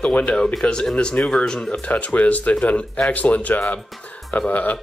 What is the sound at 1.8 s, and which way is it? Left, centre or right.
Speech, left.